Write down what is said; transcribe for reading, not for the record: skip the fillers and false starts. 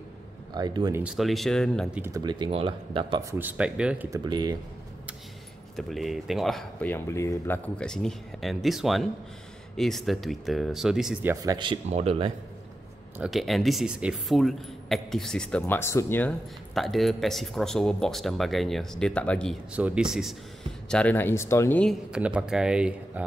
I do an installation, nanti kita boleh tengok lah, dapat full spec dia, kita boleh tengok lah apa yang boleh berlaku kat sini. And this one is the tweeter. So this is their flagship model eh. Okay, and this is a full active system. Maksudnya tak ada passive crossover box dan bagainya. Dia tak bagi. So this is cara nak install ni, kena pakai.